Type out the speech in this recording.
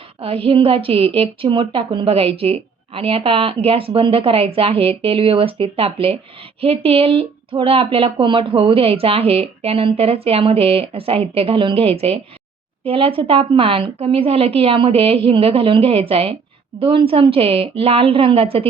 हिंगाची एक चिमूट टाकून बघायची आणि आता गॅस बंद करायचा आहे. तेल व्यवस्थित तापले. हे तेल थोडं आपल्याला कोमट होऊ द्यायचं आहे, त्यानंतरच यामध्ये साहित्य घालून घ्यायचं आहे. तेलाचं तापमान कमी झालं की यामध्ये हिंग घालून घ्यायचं आहे. 2 चमचे लाल रंगाचं.